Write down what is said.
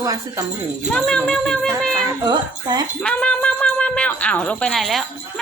วานซื้อตำบักหุ่ง แมวแมวแมวแมวแมวแมว เออแซ่บ แมวแมวแมวแมวแมวแมวอ้าวลงไปไหนแล้ว